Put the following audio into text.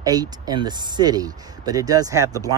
8 in the city, but it does have the blind.